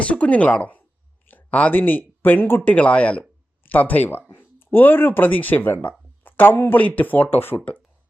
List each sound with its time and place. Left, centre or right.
0.0 s speech: centre